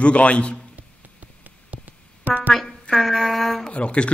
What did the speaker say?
Veux grand I. Ouais. Alors, qu'est-ce que